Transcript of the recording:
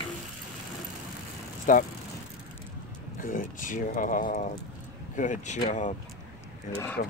Stop. Good job. Good job. Okay, let's go.